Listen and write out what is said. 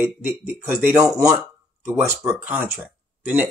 Because they don't want the Westbrook contract.